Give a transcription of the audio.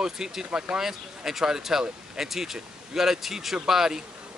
Always teach my clients and try to tell it and teach it. You got to teach your body.